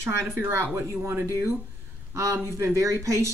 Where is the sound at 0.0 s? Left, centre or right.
Right.